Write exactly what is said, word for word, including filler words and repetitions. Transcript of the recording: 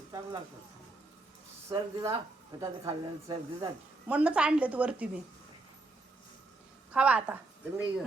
चांगलं लागतं. सर्दीला फुटाणे खाल्ल्याने सर्दी झाली. म्हणूनच आणलेत वरती मी. खावा आता. तुम्ही.